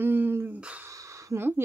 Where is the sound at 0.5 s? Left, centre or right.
Right.